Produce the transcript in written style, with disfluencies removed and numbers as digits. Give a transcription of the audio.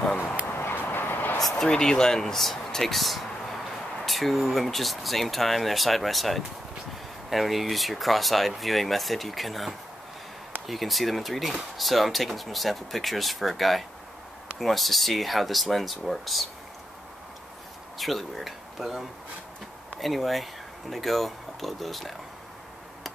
It's 3D lens. Takes two images at the same time. They're side by side. And when you use your cross-eyed viewing method, you can see them in 3D. So I'm taking some sample pictures for a guy who wants to see how this lens works. It's really weird. But anyway, I'm gonna go upload those now.